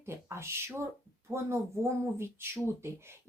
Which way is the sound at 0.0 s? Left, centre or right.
Right.